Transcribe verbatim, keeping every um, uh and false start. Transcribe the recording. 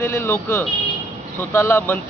लोक स्वतःला मंत्री.